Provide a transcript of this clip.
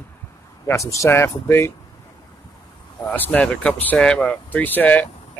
Got some shad for bait. I snagged a couple shad, about 3 shad.